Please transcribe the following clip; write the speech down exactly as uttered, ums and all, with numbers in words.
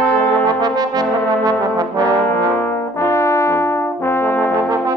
(no speech)